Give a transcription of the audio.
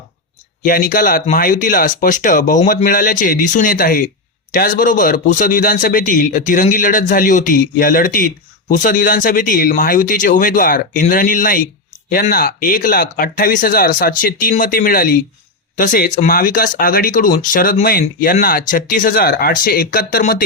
या निकालात महायुतीला स्पष्ट बहुमत मिळाल्याचे दिसून येत आहे. त्याचबरोबर पुसद विधानसभेतील तिरंगी लढत झाली होती. या लढतीत पुसद विधानसभेतील महायुतीचे उमेदवार इंद्रनील नाईक यांना 1,28,703 मते मिळाली. तसेच महाविकास आघाडीकडून शरद मैंद यांना 36,871 मते.